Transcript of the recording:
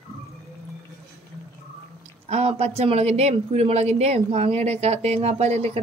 ആ പച്ചമുളകിന്റെയും കുരുമുളകിന്റെയും മാങ്ങയുടെയൊക്കെ തേങ്ങാപ്പാലിലൊക്കെ.